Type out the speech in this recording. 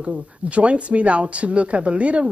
Joins me now to look at the leading